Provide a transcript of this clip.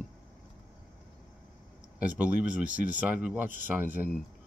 As believers, we see the signs, we watch the signs, and